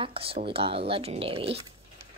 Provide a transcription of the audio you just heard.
So we got a legendary.